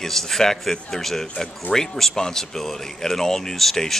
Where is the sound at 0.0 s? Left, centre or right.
Centre.